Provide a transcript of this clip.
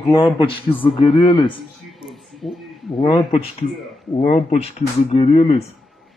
Лампочки загорелись. Лампочки загорелись.